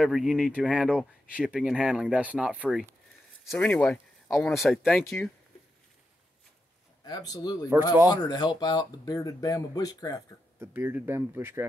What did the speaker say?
You need to handle shipping and handling. That's not free. So anyway, I want to say thank you. Absolutely. First of all, honor to help out the Bearded Bama Bushcrafter. The Bearded Bama Bushcrafter.